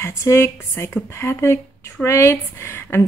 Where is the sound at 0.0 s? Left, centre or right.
Left.